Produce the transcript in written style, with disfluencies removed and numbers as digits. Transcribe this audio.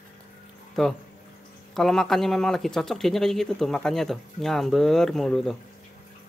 Tuh. Kalau makannya memang lagi cocok, dianya kayak gitu tuh makannya tuh, nyamber mulu tuh.